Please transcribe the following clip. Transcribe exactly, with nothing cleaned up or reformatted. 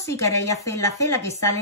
Si queréis hacer la cela que sale.